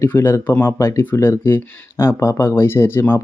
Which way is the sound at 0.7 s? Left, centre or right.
Left.